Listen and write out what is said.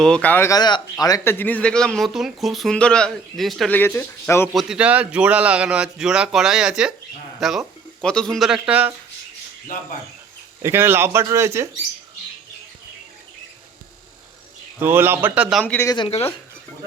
তো কাকার কাছে আরেকটা জিনিস দেখলাম নতুন, খুব সুন্দর জিনিসটা লেগেছে। তারপর প্রতিটা জোড়া লাগানো আছে, জোড়া করাই আছে। দেখো কত সুন্দর একটা এখানে লাভবার্ড রয়েছে। তো লাভবার্ডটার দাম কি রেখেছেন কাকা?